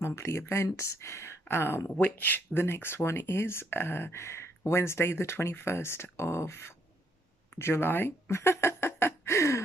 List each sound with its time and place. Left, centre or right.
0.0 s speech: left
2.0 s speech: left
7.5 s a sound: left